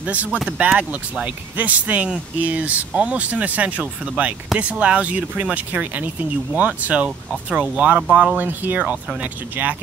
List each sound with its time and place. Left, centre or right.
0.1 s speech: right